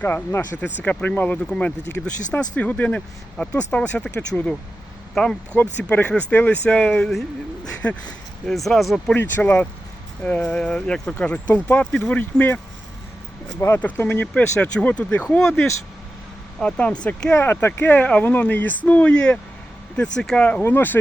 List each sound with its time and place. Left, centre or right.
0.0 s speech: left
8.4 s speech: centre
9.1 s speech: left; by 11.1 s centre
11.2 s speech: centre
13.7 s speech: left
17.3 s speech: left
20.6 s speech: left